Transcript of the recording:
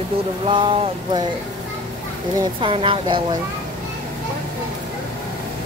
Do the vlog, but it didn't turn out that way.